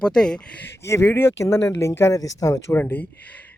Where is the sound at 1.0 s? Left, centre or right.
Left.